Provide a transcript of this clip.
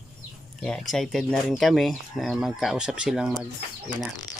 Kaya excited na rin kami na magkausap silang mag-ina.